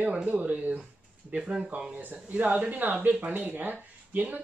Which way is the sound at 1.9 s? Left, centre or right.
Right.